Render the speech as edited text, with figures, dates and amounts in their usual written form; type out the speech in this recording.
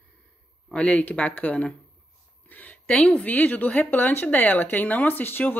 Olha aí que bacana. Tem o vídeo do replante dela. Quem não assistiu, vou